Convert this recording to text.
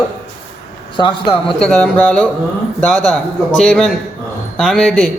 శాశ్వత ముత్య తలంబ్రాలు దాత చైర్మన్ నామిరెడ్డి.